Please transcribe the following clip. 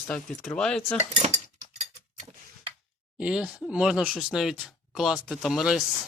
Так відкривається. І можна щось навіть класти, там рис.